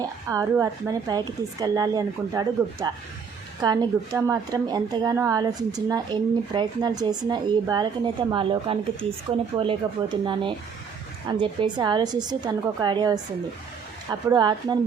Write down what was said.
ఆరు ఆత్మని పైకి తీసుకెళ్ళాలి అనుకుంటాడు గుప్తా. కానీ గుప్తా మాత్రం ఎంతగానో ఆలోచించినా, ఎన్ని ప్రయత్నాలు చేసినా ఈ బాలికనైతే మా లోకానికి తీసుకొని పోలేకపోతున్నానే అని చెప్పేసి ఆలోచిస్తూ తనకు ఒక ఐడియా వస్తుంది. అప్పుడు ఆత్మని.